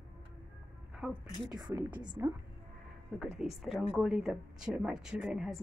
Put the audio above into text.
How beautiful it is, no? Look at this, the rangoli that my children has